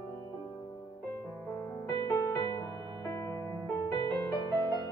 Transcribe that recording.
(no speech)